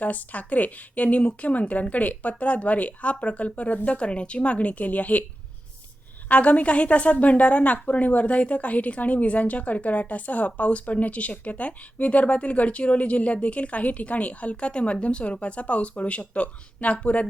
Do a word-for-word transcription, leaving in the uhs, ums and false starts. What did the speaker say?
विकास ठाकरे यांनी मुख्यमंत्र्यांकडे पत्राद्वारे हा प्रकल्प रद्द करण्याची मागणी केली आहे. आगामी काही तासात भंडारा, नागपूर आणि वर्धा इथं काही ठिकाणी विजांच्या कडकडाटासह पाऊस पडण्याची शक्यता आहे. विदर्भातील गडचिरोली जिल्ह्यात देखील काही ठिकाणी हलका ते मध्यम स्वरूपाचा पाऊस पडू शकतो. नागपुरात.